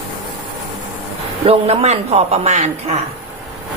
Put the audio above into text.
ลงน้ำมันพอประมาณค่ะ